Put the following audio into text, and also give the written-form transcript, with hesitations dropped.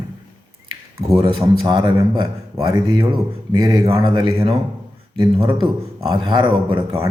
ಘೋರ ಸಂಸಾರವೆಂಬ ವಾರಿಧಿಯೊಳು ಮೇರೆಗಾಣದಲಿಹೆನೋ, ನಿನ್ಹೊರತು ಆಧಾರ ಒಬ್ಬರು.